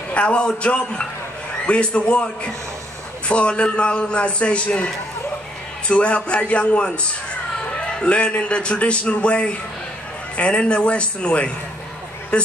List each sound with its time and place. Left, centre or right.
0.1 s a man's voice: left